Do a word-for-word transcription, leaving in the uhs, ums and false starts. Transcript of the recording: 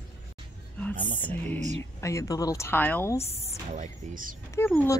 Let's I'm looking at these. see. Oh, the little tiles. I like these. They look